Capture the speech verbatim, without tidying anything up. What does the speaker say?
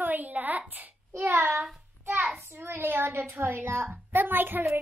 Toilet. Yeah, that's really on the toilet. But my colouring.